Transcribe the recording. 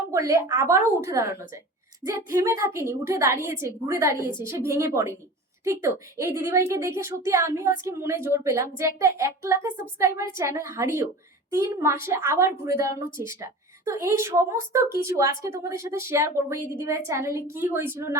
করলে আবারও উঠে দাঁড়ানো যায়, যে থেমে থাকেনি, উঠে দাঁড়িয়েছে, ঘুরে দাঁড়িয়েছে, সে ভেঙে পড়েনি। ঠিক তো? এই দিদিভাইকে দেখে সত্যি আমিও আজকে মনে জোর পেলাম যে একটা 1 লাখের সাবস্ক্রাইবার চ্যানেল হারিয়েও 3 মাসে আবার ঘুরে দাঁড়ানোর চেষ্টা। তো এই সমস্ত কিছু আজকে তোমাদের সাথে শেয়ার করবো, এই দিদিভাইয়ের চ্যানেলে কি হয়েছিল না।